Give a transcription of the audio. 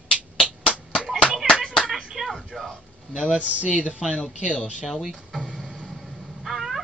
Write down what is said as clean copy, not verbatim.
I think I got the last kill. Good job. Now let's see the final kill, shall we?